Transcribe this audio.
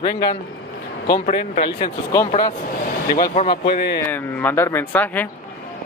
Vengan, compren, realicen sus compras. De igual forma pueden mandar mensaje.